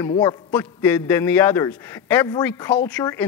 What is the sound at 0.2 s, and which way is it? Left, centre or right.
A man's voice, centre.